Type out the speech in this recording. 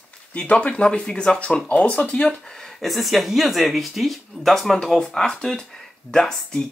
Die Doppelten habe ich, wie gesagt, schon aussortiert. Es ist ja hier sehr wichtig, dass man darauf achtet, dass die